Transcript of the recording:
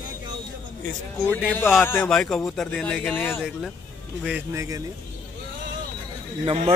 Scooty पर आते हैं भाई कबूतर देने के लिए, देख लें बेचने के लिए। नंबर।